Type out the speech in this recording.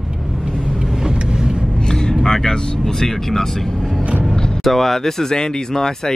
Alright guys, we'll see you at Kumasi. So this is Andy's nice